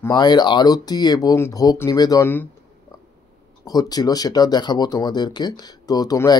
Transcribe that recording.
মায়ের আরতি এবং ভোগ নিবেদন হচ্ছিল, সেটা দেখাবো তোমাদেরকে। তো তোমরা।